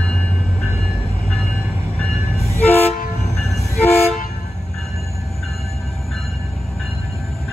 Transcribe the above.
(no speech)